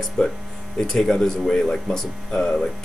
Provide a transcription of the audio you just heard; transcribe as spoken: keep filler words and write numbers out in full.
But they take others away, like muscle, uh, like.